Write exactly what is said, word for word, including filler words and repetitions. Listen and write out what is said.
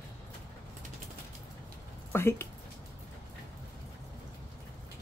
Like,